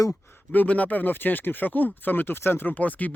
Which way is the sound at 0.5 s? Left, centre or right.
Left.